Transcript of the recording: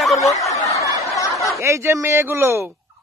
করবো। এই যে মেয়েগুলো।